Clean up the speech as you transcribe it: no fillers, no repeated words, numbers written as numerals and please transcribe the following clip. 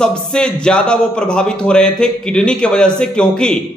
सबसे ज्यादा वो प्रभावित हो रहे थे किडनी की वजह से, क्योंकि।